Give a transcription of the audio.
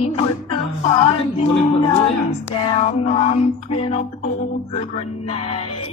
Put the Nah, itu kan boleh buat goyang. Down, I'm finna pull the grenade.